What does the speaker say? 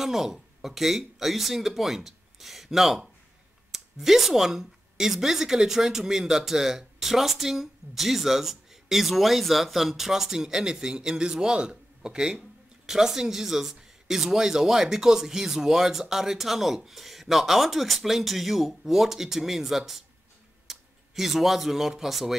Eternal. Okay, are you seeing the point? Now, this one is basically trying to mean that trusting Jesus is wiser than trusting anything in this world. Okay, trusting Jesus is wiser. Why? Because his words are eternal. Now, I want to explain to you what it means that his words will not pass away.